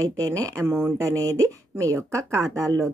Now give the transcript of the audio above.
అయితేనే అమౌంట్ అనేది మీ యొక్క ఖాతాల్లో.